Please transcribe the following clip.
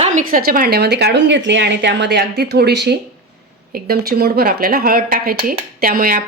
मिक्सरच्या भांड्यामध्ये काढून घेतली आणि त्यामध्ये अगदी थोडीशी एकदम चिमूटभर आपल्याला हळद टाकायची, त्यामुळे.